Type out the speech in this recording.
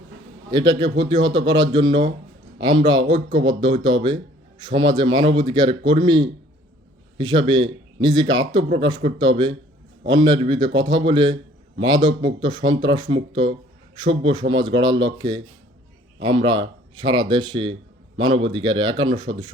এটাকে প্রতিহত করার জন্য আমরা ঐক্যবদ্ধ হতে হবে। সমাজে মানবাধিকার কর্মী হিসাবে নিজেকে আত্মপ্রকাশ করতে হবে। অন্যায়ের বিরুদ্ধে কথা বলে মাদকমুক্ত, সন্ত্রাসমুক্ত সভ্য সমাজ গড়ার লক্ষ্যে আমরা সারা দেশে মানবাধিকারের 51 সদস্য।